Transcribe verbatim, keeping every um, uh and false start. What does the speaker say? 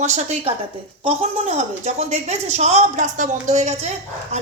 তোমার সাথেই কাটাতে। কখন মনে হবে? যখন দেখবে যে সব রাস্তা বন্ধ হয়ে গেছে আর।